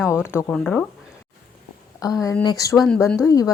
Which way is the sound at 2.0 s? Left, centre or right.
Left.